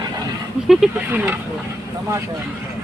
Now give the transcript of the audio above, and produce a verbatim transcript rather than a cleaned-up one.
ಹಸಿಮೆಣಸು, ಟಮಾಟೆ.